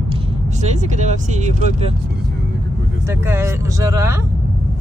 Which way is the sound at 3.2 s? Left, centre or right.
Centre.